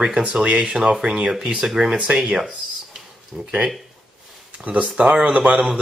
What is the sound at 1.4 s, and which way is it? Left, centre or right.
Speech, right.